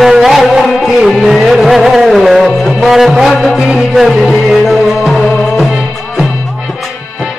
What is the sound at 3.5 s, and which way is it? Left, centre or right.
Music, centre.